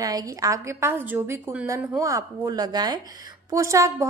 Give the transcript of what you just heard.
आएगी। आपके पास जो भी कुंदन हो आप वो लगाएं। पोशाक।